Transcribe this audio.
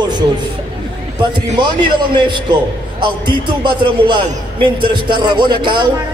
Gossos. Patrimoni de la UNESCO. El títol va tremolant mentre Tarragona cau.